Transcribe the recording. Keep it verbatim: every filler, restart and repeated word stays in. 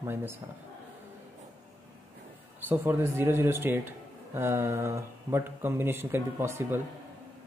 Minus half. So for this zero zero state, uh, what combination can be possible?